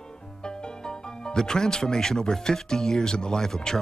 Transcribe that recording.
The transformation over 50 years in the life of Charles.